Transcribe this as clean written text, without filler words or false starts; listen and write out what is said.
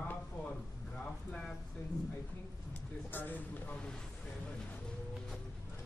Or GraphLab since I think they started in 2007. So.